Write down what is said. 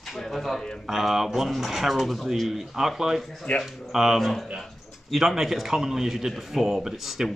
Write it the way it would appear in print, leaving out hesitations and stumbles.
One Herald of the Arclight. Yep. You don't make it as commonly as you did before, but it's still